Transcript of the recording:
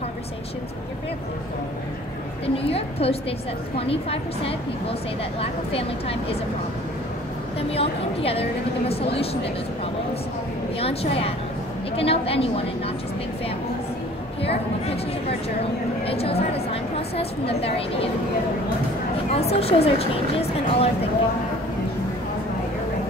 Conversations with your family. The New York Post states that 25% of people say that lack of family time is a problem. Then we all came together to think of a solution to those problems, the Onshai add-on. It can help anyone and not just big families. Here are a couple pictures of our journal. It shows our design process from the very beginning. It also shows our changes and all our thinking.